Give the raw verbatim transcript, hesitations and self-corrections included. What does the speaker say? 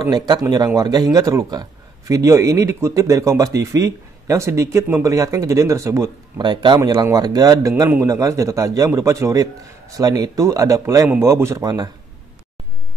Nekat menyerang warga hingga terluka. Video ini dikutip dari Kompas T V yang sedikit memperlihatkan kejadian tersebut. Mereka menyerang warga dengan menggunakan senjata tajam berupa celurit. Selain itu, ada pula yang membawa busur panah.